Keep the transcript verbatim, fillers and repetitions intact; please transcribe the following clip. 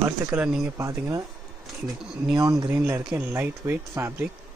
அடுத்த கலர் நீங்கள் பார்த்தீங்கன்னா இது நியான் க்ரீனில் இருக்க light weight fabric.